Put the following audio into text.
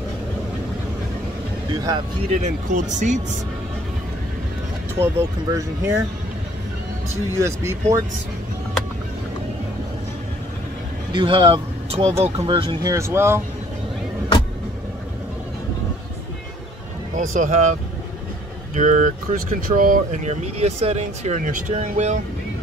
You have heated and cooled seats, 12 volt conversion here, two USB ports. You have 12 volt conversion here as well. Also have your cruise control and your media settings here on your steering wheel.